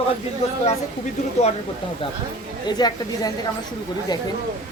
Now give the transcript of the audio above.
গজ 20 গজ করে আছে, খুবই দ্রুত অর্ডার করতে হবে আপনি। এই যে একটা ডিজাইন থেকে আমরা শুরু করি, দেখেন।